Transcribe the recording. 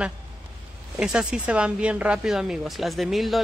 Esas sí se van bien rápido, amigos. Las de $1000.